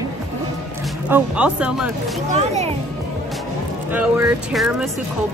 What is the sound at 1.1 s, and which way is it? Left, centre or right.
Speech, centre.